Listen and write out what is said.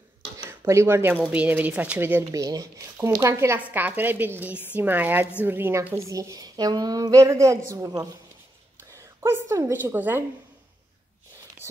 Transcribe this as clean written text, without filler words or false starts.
Poi li guardiamo bene, ve li faccio vedere bene. Comunque anche la scatola è bellissima, è azzurrina così, è un verde azzurro. Questo invece cos'è?